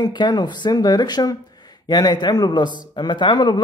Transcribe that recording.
كانوا في same direction، يعني هيتعملوا plus. اما اتعملوا.